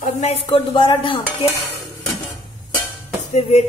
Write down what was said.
अब मैं इसको दोबारा ढांप के इस पे वेट।